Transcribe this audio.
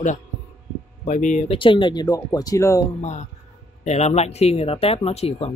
Được. Bởi vì cái chênh lệch nhiệt độ của chiller mà để làm lạnh khi người ta test nó chỉ khoảng